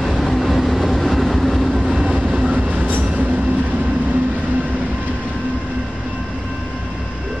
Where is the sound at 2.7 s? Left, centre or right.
Right.